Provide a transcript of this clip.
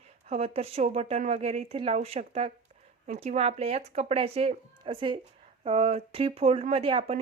हवं तर show button वगैरे इथे लावू शकता किंवा आपल्या याच कपड्याचे असे 3 फोल्डमध्ये आपण.